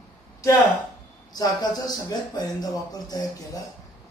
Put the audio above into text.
त्या चाकाचा सगळ्यात पहिल्यांदा वापर तयार केला.